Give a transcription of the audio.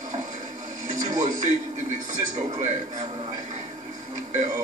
She was sitting in the Cisco class at